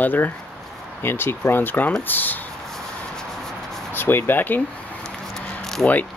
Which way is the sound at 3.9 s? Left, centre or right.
Left.